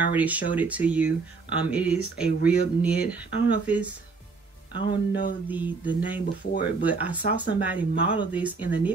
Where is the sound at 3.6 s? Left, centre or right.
Centre.